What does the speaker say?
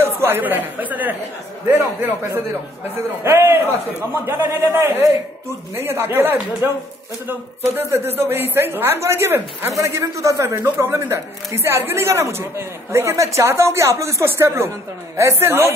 उसको आगे बढ़ाना है। पैसा दे। दे रहा हूँ, दे रहा हूँ, पैसे दे रहा हूँ, पैसे दे रहा हूँ। बात करो। संबंध देता नहीं देता है। ए, तू नहीं है तो अकेला है। दो पैसे दो। So this the way he's saying, I'm gonna give him 2500, no problem in that. इसे आर्ग्यू नहीं करना मुझे, लेकिन मैं चाहता हूँ कि आप लोग इसको स्टेप लो। ऐसे लोग।